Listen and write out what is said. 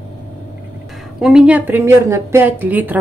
У меня примерно 5 литров.